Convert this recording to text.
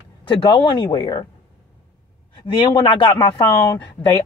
to go anywhere. Then when I got my phone, they